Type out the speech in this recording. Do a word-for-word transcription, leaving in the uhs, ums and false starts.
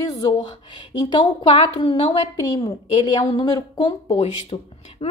Divisor. Então, o quatro não é primo, ele é um número composto.